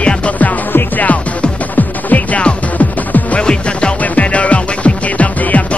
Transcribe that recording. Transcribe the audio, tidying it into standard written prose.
Echo sound. Kick down, kick down. When we touch down, we better run. We kicking up the echo.